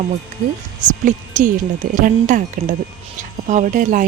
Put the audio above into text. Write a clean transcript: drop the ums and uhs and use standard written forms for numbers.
നമുക്ക് സ്പ്ലിറ്റ് ചെയ്യേണ്ടത്, രണ്ടാക്കേണ്ടത്. അപ്പോൾ അവിടെ.